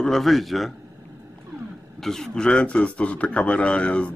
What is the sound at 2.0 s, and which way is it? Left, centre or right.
A man's voice, centre.